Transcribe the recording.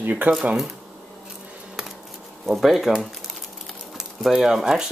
You cook them or bake them, they actually